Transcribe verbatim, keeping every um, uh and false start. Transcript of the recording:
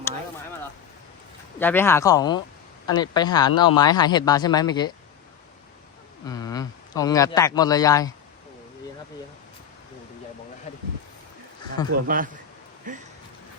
ไม้มาเหรอ ยายไปหาของ อันนี้ไปหาหน่อไม้หาเห็ดมาใช่ไหมเมื่อกี้ อืมโอ้เหงื่อแตกหมดเลยยาย โอ้ดีครับดีครับดูดูยายมองหน้าดิ น่ากลัวมาก